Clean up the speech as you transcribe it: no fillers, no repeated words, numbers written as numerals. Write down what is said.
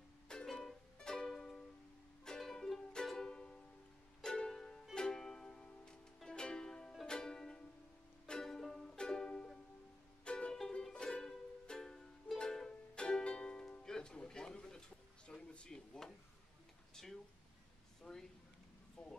Good. Okay, moving to starting with C in 1, 2, 3, 4.